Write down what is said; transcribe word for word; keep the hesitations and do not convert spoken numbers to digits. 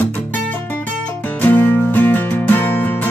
(no speech)